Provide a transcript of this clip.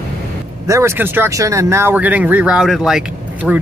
There was construction and now we're getting rerouted like through